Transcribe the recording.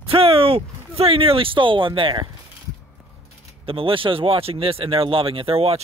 2, 3, nearly stole one there. The militia is watching this and they're loving it. They're watching.